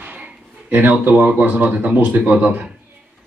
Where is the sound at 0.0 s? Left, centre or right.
Right.